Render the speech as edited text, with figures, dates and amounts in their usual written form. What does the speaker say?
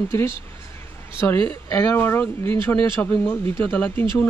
29, sorry 11-12 green Swarnika shopping mall, দ্বিতীয় তলা, 300।